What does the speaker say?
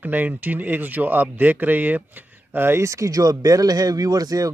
19X जो आप देख रहे हैं, इसकी जो बैरल है व्यूअर्स, ये।